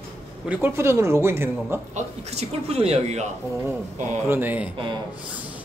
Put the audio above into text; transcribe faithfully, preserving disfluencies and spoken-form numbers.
우리 골프존으로 로그인 되는 건가? 아, 그치, 골프존이야 여기가. 어, 어. 그러네. 어.